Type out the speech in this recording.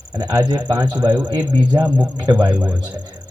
અને આ જે પાંચ વાયુ એ બીજા મુખ્ય વાયુઓ છે.